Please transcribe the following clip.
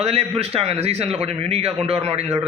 முதலே பிரிச்சிட்டாங்க. இந்த சீசனில் கொஞ்சம் யூனிக்காக கொண்டு வரணும் அப்படின்னு சொல்லிட்டு.